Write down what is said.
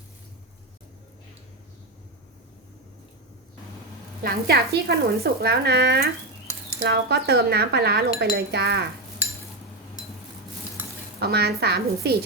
หลังจากที่ขนุนสุกแล้วนะ เราก็เติมน้ำปลาร้าลงไปเลยจ้า ประมาณ 3-4